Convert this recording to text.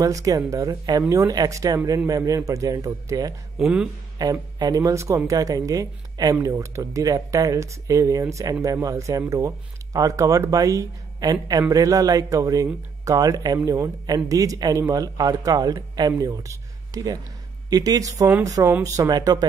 के अंदर amnion extra membrane present होते हैं, उन एनिमल्स को हम क्या कहेंगे? एमनियोट्स। तो the reptiles, avians and mammals embryo are covered by an umbrella like covering called amnion and these animal are called amniotes. ठीक है। It is formed from.